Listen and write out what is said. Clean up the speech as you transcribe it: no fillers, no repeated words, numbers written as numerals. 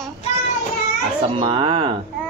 Asem ah.